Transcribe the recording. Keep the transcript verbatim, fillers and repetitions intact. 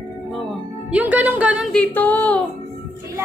Bawang. Yung ganun-ganon dito.